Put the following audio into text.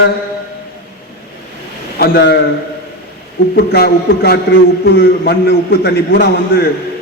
அந்த உப்பு காற்று, உப்பு மண், உப்பு தண்ணி பூரா வந்து.